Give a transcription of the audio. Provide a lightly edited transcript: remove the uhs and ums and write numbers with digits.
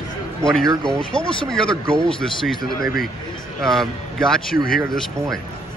One of your goals. What were some of your other goals this season that maybe got you here at this point?